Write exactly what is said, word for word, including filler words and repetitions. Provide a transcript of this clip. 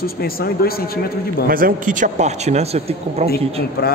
Suspensão e dois centímetros de banco. Mas é um kit à parte, né? Você tem que comprar um Tem que kit. Comprar.